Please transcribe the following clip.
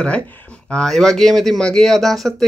ඒ වගේම ඉතින් මගේ අදහසත්.